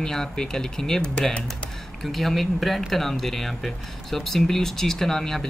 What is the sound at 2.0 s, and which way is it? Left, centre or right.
Speech, centre.